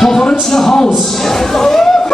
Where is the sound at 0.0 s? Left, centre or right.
Centre.